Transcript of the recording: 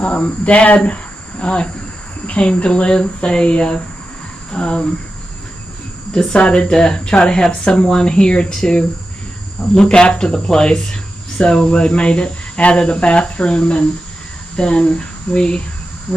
Dad came to live. They decided to try to have someone here to look after the place. So they made it, added a bathroom, and then we